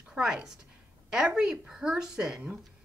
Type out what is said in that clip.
Christ. Every person